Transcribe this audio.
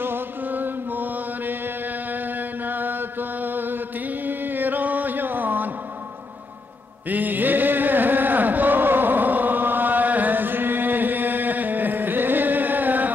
Morena.